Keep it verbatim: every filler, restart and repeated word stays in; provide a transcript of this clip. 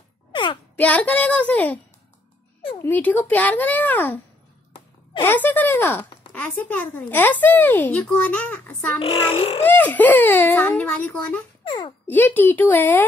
प्यार करेगा उसे, मीठी को प्यार करेगा, ऐसे करेगा, ऐसे प्यार करेगा, ऐसे। ये कौन है सामने वाली? सामने वाली कौन है? ये टीटू है।